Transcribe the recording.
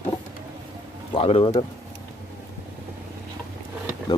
Bỏ cái đường đó trước.